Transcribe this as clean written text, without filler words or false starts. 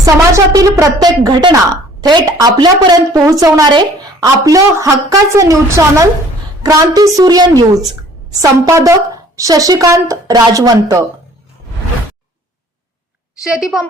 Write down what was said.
समाजातील प्रत्येक घटना थेट आपल्यापर्यंत पोहोचवणारे आपलं हक्काचं न्यूज चॅनल क्रांती सूर्य न्यूज. संपादक शशिकांत राजवंत. शेतीपंप.